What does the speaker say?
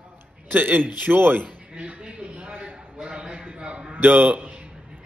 To enjoy the